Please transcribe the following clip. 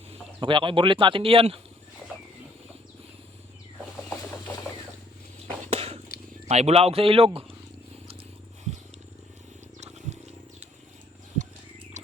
Ano kaya kung iburlit natin iyan? May bulaog sa ilog.